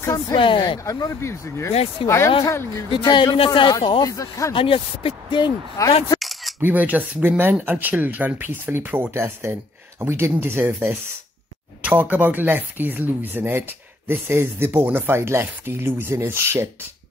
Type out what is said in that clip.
Swear. I'm not abusing you. Yes, you are. I am telling you that You're telling us F off and you're spitting. That's... We were just women and children peacefully protesting, and we didn't deserve this. Talk about lefties losing it. This is the bona fide lefty losing his shit.